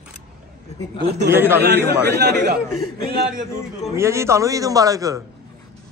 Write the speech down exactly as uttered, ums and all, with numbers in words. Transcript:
मियाँ जी, ਤੁਹਾਨੂੰ ईद मुबारक। मियाँ जी, ਤੁਹਾਨੂੰ ईद मुबारक।